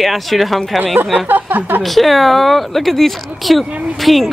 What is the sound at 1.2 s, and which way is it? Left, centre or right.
Speech, right.